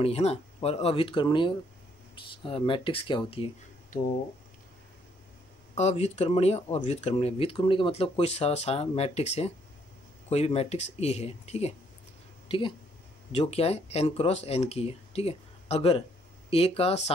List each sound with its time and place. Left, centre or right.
0.0 s speech: left
5.8 s speech: left